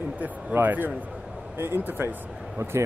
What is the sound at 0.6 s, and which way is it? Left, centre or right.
Speech, right.